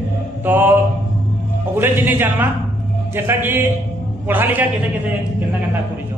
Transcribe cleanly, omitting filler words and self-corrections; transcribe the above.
ତ ଗୁଟେ ଜିନିଷ ଜାନମା, ଯେନ୍ଟା କି ପଢ଼ା ଲିଖା କେତେ କେତେ କେନ୍ତା କେନ୍ତା କରିଛ?